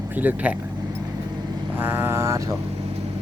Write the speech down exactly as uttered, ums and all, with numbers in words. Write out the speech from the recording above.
พี่ลึกแทะ ปาโถ